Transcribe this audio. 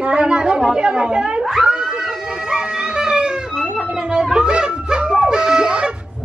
Mami, having another baby?